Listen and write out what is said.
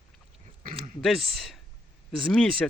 Десь з місяць.